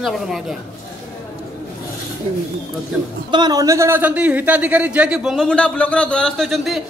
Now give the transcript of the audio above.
ବର୍ତ୍ତମାନ ଅନ୍ୟ ଜଣେ ଅଛନ୍ତି ହିତାଧିକାରୀ, ଯିଏକି ବଙ୍ଗୋମୁଣ୍ଡା ବ୍ଲକର ଦ୍ୱାରସ୍ଥ ହୋଇଛନ୍ତି।